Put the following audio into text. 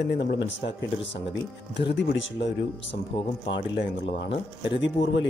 തന്നെ നമ്മൾ മനസ്സിലാക്കേണ്ട ഒരു സംഗതി, ധൃതി പിടിച്ചുള്ള ഒരു സംഭോഗം പാടില്ല എന്നുള്ളതാണ്. രതിപൂർവ്വ